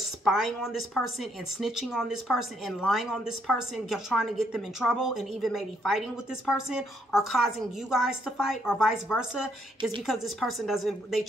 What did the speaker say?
Spying on this person and snitching on this person and lying on this person, trying to get them in trouble and even maybe fighting with this person or causing you guys to fight or vice versa, is because this person doesn't, they